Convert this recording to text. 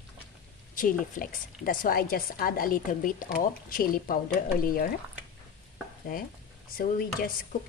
Chili flakes. That's why I just add a little bit of chili powder earlier. Okay. So we just cook.